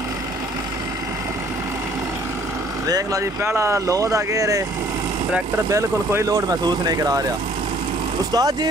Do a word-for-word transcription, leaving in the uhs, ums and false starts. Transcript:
वेख लो जी, पहला लो दा गेयर है, ट्रैक्टर बिल्कुल कोई लोड महसूस नहीं करा रहा। उस्ताद जी।